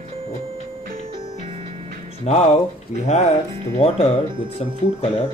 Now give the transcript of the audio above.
So now we have the water with some food color.